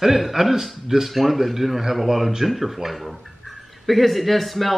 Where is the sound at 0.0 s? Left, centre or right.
Centre.